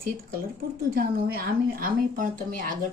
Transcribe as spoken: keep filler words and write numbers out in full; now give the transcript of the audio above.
Colour પૂરતું જવાનું. હવે આમે આમે પણ તમે આગળ.